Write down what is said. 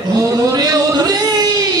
踊れ踊れ。